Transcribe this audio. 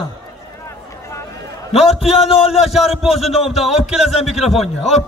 Nortuyani Olloh sharif bo'lsin nomidan olib kelasan mikrofonga. Olib.